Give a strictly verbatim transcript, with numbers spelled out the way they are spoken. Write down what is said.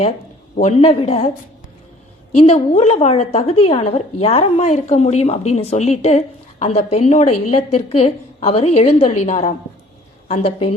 ஒன்னை விட இந்த ஊர்ல வாழ தகுதியானவர் யாரம்மா இருக்க முடியும் அப்படின்னு சொல்லிட்டு அந்த பெண்ணோட இல்லத்திற்கு அவர் எழுந்தருளினாராம். அந்த பெண்.